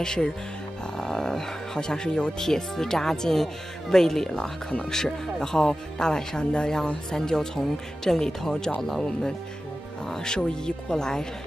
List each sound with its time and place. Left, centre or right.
0.0 s speech: centre
10.0 s speech: centre